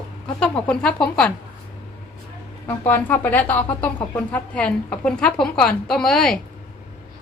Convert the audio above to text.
ข้าวต้มขอบคุณครับผมก่อน บางปอนเข้าไปแล้วต้องเอาข้าวต้มขอบคุณครับแทนขอบคุณครับผมก่อนต้มเอ้ย